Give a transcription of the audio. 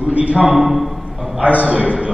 We become isolated.